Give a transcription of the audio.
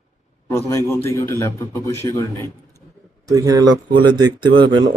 প্রথমে ঘুম থেকে উঠে ল্যাপটপটা পরিষ্কার করে নেই। তো এখানে লক্ষ্য করলে দেখতে পারবেন।